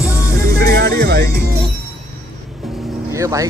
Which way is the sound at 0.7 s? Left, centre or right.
Right.